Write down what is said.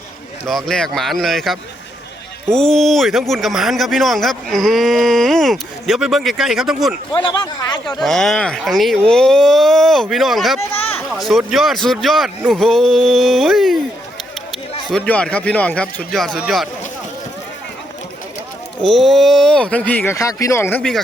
ดอกแรกหมานเลยครับ อุ้ยทั้งคุณกับหมานครับพี่น้องครับอื้อหือเดี๋ยวไปเบิ้งใกล้ๆครับทั้งคุณ โอ้ยระวังขาเจ้าเด้อ มาทางนี้โอ้พี่น้องครับ สุดยอดสุดยอดโอ้โหสุดยอดครับพี่น้องครับ สุดยอดสุดยอด โอ้ทั้งพี่กับคักพี่น้องทั้งพี่กับ